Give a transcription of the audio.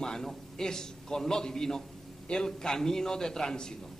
Humano es con lo divino el camino de tránsito.